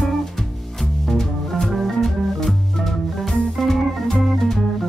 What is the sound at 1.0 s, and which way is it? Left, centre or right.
Music, centre.